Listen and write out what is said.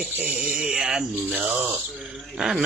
I know. I know.